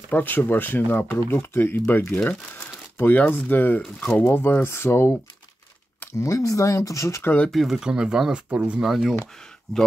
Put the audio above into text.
Patrzę właśnie na produkty IBG. Pojazdy kołowe są moim zdaniem troszeczkę lepiej wykonywane w porównaniu do